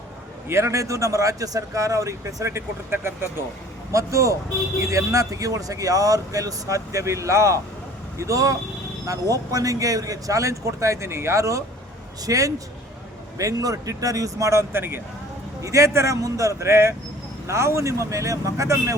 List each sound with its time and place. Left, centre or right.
0.4 s speech: right
3.9 s speech: right
15.6 s speech: right